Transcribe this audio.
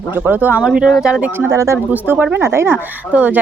পুজো করো। তো আমার ভিডিও যারা দেখছে না তারা তো আর বুঝতেও পারবে না, তাই না? তো।